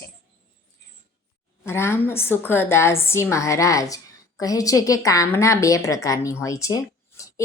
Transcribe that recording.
રામ સુખદાસજી મહારાજ કહે છે કે કામના બે પ્રકારની હોય છે.